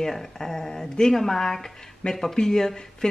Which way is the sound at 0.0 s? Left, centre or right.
Centre.